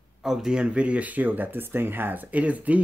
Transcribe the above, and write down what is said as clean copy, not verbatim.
of the NVIDIA Shield that this thing has. It is the